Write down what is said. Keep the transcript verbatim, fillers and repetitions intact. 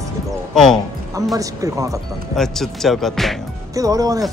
けど、うん。あんまりしっくりこなかったんで。あ、ちょっとちゃうかったんや。けどあれはね。